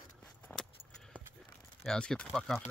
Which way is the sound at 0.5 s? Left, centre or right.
Left.